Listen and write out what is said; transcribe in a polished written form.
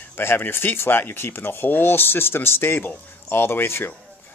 By having your feet flat, you're keeping the whole system stable all the way through.